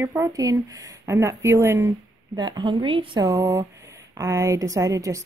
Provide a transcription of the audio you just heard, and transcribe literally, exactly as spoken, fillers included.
Your protein. I'm not feeling that hungry, so I decided just